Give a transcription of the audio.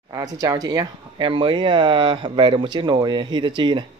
Xin chào anh chị nhé. Em mới về được một chiếc nồi Hitachi này.